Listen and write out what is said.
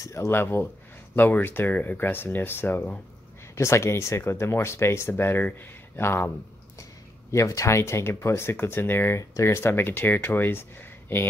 Level lowers their aggressiveness. So just like any cichlid, the more space, the better. You have a tiny tank and put cichlids in there, they're gonna start making territories, and